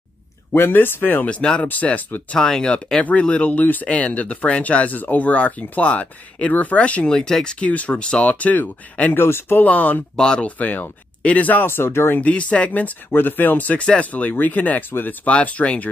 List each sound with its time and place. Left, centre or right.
0.6 s speech: left
2.3 s speech: centre
9.1 s speech: left
9.7 s speech: left
10.1 s speech: centre
10.6 s speech: left
11.6 s speech: left
12.2 s speech: left
15.2 s speech: left